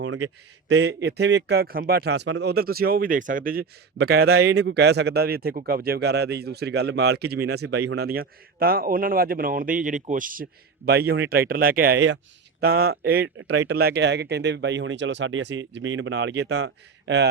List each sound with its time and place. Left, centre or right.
0.0 s speech: right
0.7 s a man's voice: right
7.7 s speech: right
7.9 s a man's voice: right